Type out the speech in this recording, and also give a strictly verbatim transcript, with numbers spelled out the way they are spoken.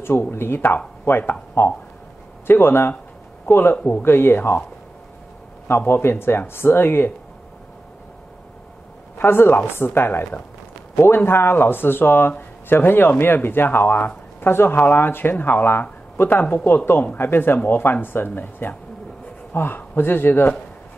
住离岛外岛哦。结果呢，过了五个月哈，老婆变这样，十二月，他是老师带来的。我问他，老师说小朋友没有比较好啊？他说好啦，全好啦，不但不过动，还变成模范生呢。这样，哇，我就觉得。